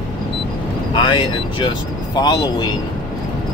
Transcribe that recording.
I am just following.